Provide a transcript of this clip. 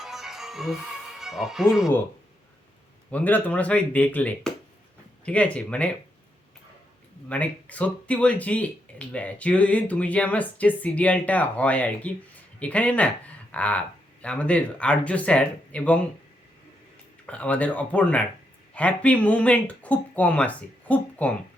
উফ, অপূর্ব। বন্ধুরা, তোমরা সবাই দেখলে, ঠিক আছে? মানে মানে সত্যি বলছি, চিরদিন তুমি যে আমার যে সিরিয়ালটা হয় আর কি, এখানে না আমাদের আর্য স্যার এবং আমাদের অপর্ণার হ্যাপি মুমেন্ট খুব কম আসে, খুব কম।